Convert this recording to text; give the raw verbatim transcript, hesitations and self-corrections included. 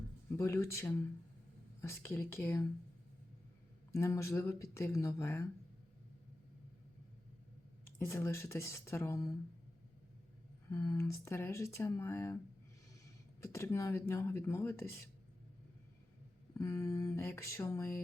Болючим, оскільки неможливо піти в нове і залишитись в старому. Старе життя має, потрібно від нього відмовитись. Якщо ми